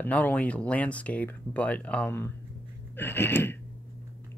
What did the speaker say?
Not only landscape, but